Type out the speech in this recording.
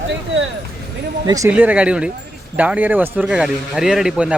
Next ಇಲ್ಲಿರೋ ಗಾಡಿ ನೋಡಿ, ದಾವಣಗೆರೆ ಹೊಸದುರ್ಗ ಗಾಡಿ ನೋಡಿ, ಹರಿಹರ ಡಿಪೋಯಿಂದ.